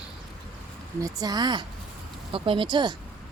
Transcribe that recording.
นะจ้า ออกไปไหมเธอ